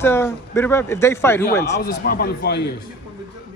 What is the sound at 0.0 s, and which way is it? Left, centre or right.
Speech, centre.